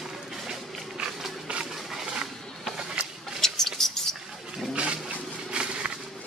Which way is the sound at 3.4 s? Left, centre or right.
Centre.